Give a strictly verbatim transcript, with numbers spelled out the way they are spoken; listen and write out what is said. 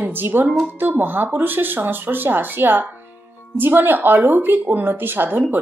জীবনমুক্ত মহাপুরুষের সংস্পর্শে আসিয়া জীবনে অলৌকিক উন্নতি সাধন।